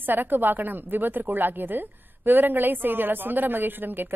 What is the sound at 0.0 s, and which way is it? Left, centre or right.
Speech, right.